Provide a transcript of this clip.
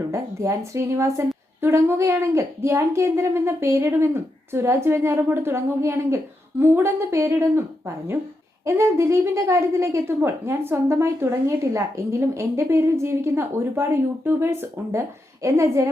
ധ്യാൻ ശ്രീനിവാസൻ തുടങ്ങുകയാണെങ്കിൽ ധ്യാൻ കേന്ദ്രം എന്ന പേരിടുമെന്നും സുരാജ് വെഞ്ഞാറമൂട് തുടങ്ങുകയാണെങ്കിൽ മൂടെന്ന് പേരിടുമെന്നും പറഞ്ഞു. എന്നാൽ ദിലീപിന്റെ കാര്യത്തിലേക്ക് എത്തുമ്പോൾ ഞാൻ സ്വന്തമായി തുടങ്ങിയിട്ടില്ല, എങ്കിലും എന്റെ പേരിൽ ജീവിക്കുന്ന ഒരുപാട് യൂട്യൂബേഴ്സ് ഉണ്ട് എന്ന.